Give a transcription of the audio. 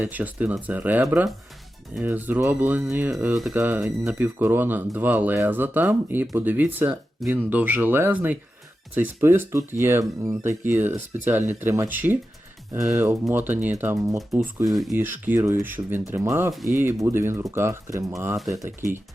Частина — це ребра, зроблені, така напівкорона, два леза там. І подивіться, він довжелезний. Цей спис, тут є такі спеціальні тримачі, обмотані там мотузкою і шкірою, щоб він тримав, і буде він в руках тримати такий.